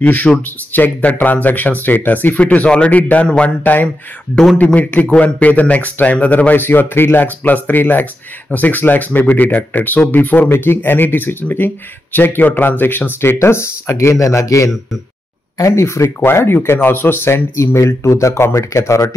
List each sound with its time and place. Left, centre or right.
0.0 s speech: centre
5.0 s speech: centre; by 13.9 s left
13.9 s speech: left